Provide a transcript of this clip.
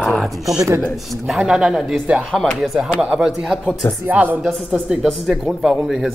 Die Kompetent. Schlecht. Nein, nein, nein, nein, die ist der Hammer, die ist der Hammer. Aber sie hat Potenzial und das ist das Ding. Das ist der Grund, warum wir hier